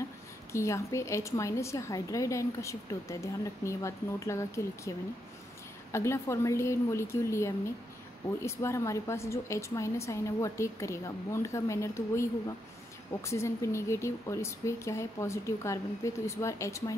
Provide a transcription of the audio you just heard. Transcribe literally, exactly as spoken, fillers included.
कि यहाँ पे H minus या हाइड्राइड आयन का शिफ्ट होता है, ध्यान रखनी है बात, नोट लगा के लिखी है मैंने। अगला फॉर्मेल्डिहाइड मॉलिक्यूल लिया हमने और इस बार हमारे पास जो H minus ion है वो अटैक करेगा। बॉन्ड का मैनर तो वही होगा, ऑक्सीजन पे नेगेटिव और इस पे क्या है पॉजिटिव कार्बन पे, तो इस बार H minus.